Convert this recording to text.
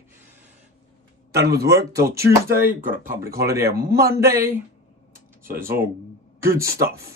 Done with work till Tuesday. Got a public holiday on Monday. So it's all good stuff.